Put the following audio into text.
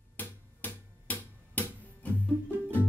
(no speech)